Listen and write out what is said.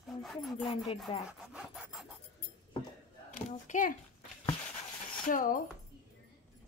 Okay, blend it back. Okay, so.